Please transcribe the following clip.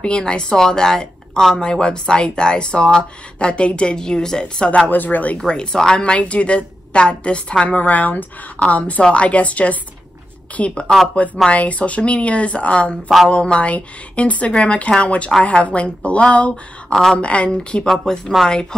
And I saw that on my website that I saw that they did use it. So that was really great. So I might do that this time around. So I guess just keep up with my social medias, follow my Instagram account, which I have linked below, and keep up with my